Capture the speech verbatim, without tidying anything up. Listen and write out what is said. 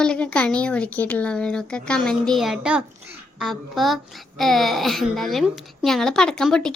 കണി ഒരുക്കിയിട്ടുള്ളവരൊക്കെ കമൻറ്റ് ചെയ്യാം കേട്ടോ. അപ്പോൾ എന്തായാലും ഞങ്ങൾ പടക്കം പൊട്ടി.